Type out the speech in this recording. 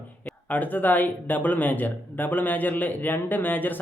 അടുത്തതായി double major. Double മേജറിൽ രണ്ട് major.